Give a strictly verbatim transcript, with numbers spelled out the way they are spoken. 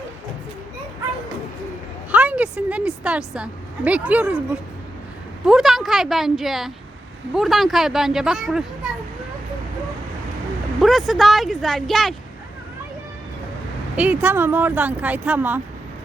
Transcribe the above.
Hangisinden istersen. Bekliyoruz bu. Buradan kay bence. Buradan kay bence. Bak burası. Burası daha güzel. Gel. İyi tamam, oradan kay, tamam.